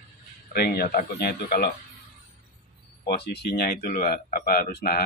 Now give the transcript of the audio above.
ring ya, takutnya itu kalau posisinya itu loh apa harus nahan.